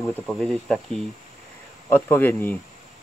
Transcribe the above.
Jakby to powiedzieć, taki odpowiedni.